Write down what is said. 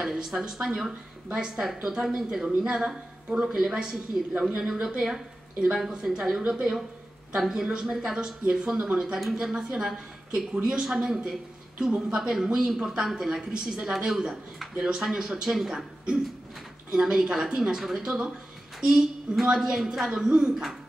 Del Estado español va a estar totalmente dominada por lo que le va a exigir la Unión Europea, el Banco Central Europeo, también los mercados y el Fondo Monetario Internacional, que curiosamente tuvo un papel muy importante en la crisis de la deuda de los años 80, en América Latina sobre todo, y no había entrado nunca.